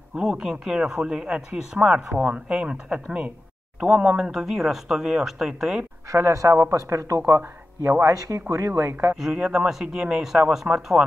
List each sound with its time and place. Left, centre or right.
0.1 s speech: centre
4.3 s speech: centre
6.0 s speech: right
7.2 s speech: right
9.1 s speech: centre